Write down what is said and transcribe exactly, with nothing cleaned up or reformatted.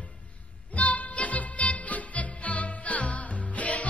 No que usted dulce esposa.